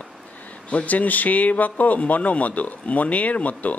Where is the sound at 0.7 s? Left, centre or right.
Left.